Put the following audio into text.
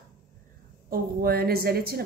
ونزلتهن.